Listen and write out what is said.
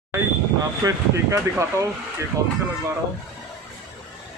भाई आपको स्पीकर दिखाता हूँ कि कौन से लगवा रहा हूँ।